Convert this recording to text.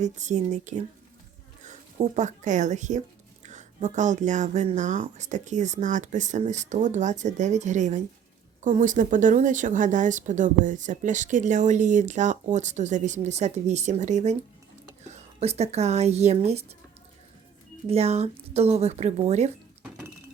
Цінники. Купа келихів, бокал для вина, ось такий з надписами, 129 гривень. Комусь на подаруночок, гадаю, сподобається. Пляшки для олії для оцту за 88 гривень. Ось така ємність для столових приборів.